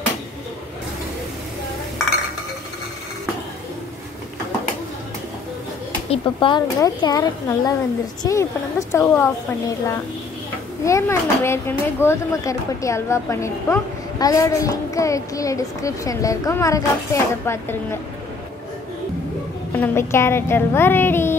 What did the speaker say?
இப்போ பாருங்கள், கேரட் நல்லா வெந்துருச்சு. இப்போ நம்ம ஸ்டவ் ஆஃப் பண்ணிடலாம். இதே மாதிரி நம்ம ஏற்கனவே கோதுமை கருப்பட்டி அல்வா பண்ணியிருப்போம். அதோட லிங்க்கு கீழே டிஸ்கிரிப்ஷனில் இருக்கும், மறக்காம போய் அதை பார்த்துருங்க. இப்போ நம்ம கேரட் அல்வா ரெடி.